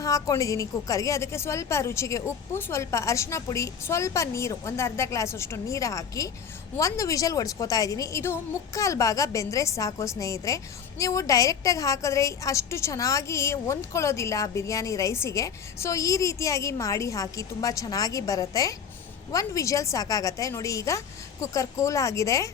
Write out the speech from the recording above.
ಹಾಕ್ಕೊಂಡಿದ್ದೀನಿ ಕುಕ್ಕರ್ಗೆ. ಅದಕ್ಕೆ ಸ್ವಲ್ಪ ರುಚಿಗೆ ಉಪ್ಪು, ಸ್ವಲ್ಪ ಅರಿಶಿನ ಪುಡಿ, ಸ್ವಲ್ಪ ನೀರು, ಒಂದು ಅರ್ಧ ಗ್ಲಾಸಷ್ಟು ನೀರು ಹಾಕಿ ಒಂದು ವಿಷಲ್ ಒಡಿಸ್ಕೋತಾ ಇದ್ದೀನಿ. ಇದು ಮುಕ್ಕಾಲು ಭಾಗ ಬೆಂದರೆ ಸಾಕು ಸ್ನೇಹಿತರೆ. ನೀವು ಡೈರೆಕ್ಟಾಗಿ ಹಾಕಿದ್ರೆ ಅಷ್ಟು ಚೆನ್ನಾಗಿ ಹೊಂದ್ಕೊಳ್ಳೋದಿಲ್ಲ ಬಿರಿಯಾನಿ ರೈಸಿಗೆ. ಸೊ ಈ ರೀತಿಯಾಗಿ ಮಾಡಿ ಹಾಕಿ, ತುಂಬ ಚೆನ್ನಾಗಿ ಬರುತ್ತೆ. ಒಂದು ವಿಷಲ್ ಸಾಕಾಗತ್ತೆ. ನೋಡಿ, ಈಗ ಕುಕ್ಕರ್ ಕೂಲ್ ಆಗಿದೆ.